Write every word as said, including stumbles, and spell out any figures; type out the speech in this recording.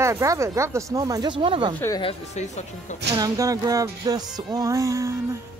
Yeah, grab it. Grab the snowman. Just one of them. Make sure it has the same suction cup. And I'm gonna grab this one.